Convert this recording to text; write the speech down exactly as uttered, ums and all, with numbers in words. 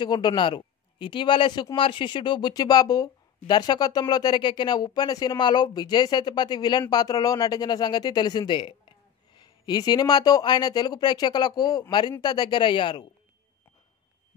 కుంటున్నారు. ఇటీవలే సుకుమార్ శిష్యుడు బుచ్చిబాబు దర్శకత్వంలో తెరకెక్కిన ఉప్పెన సినిమాలో విజయ్ సేతుపతి విలన్ పాత్రలో నటించిన సంగతి తెలిసిందే. ఈ సినిమాతో ఆయన తెలుగు ప్రేక్షకులకు మరింత దగ్గరయ్యారు.